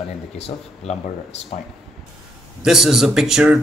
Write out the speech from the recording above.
In the case of lumbar spine. This is a picture.